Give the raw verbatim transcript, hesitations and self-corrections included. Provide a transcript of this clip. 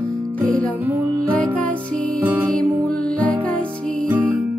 Teil on mulle käsi, mulle käsi.